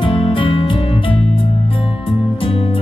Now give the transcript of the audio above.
(no speech)